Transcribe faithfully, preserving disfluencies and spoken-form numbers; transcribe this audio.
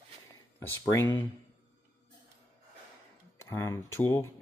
A spring um, tool.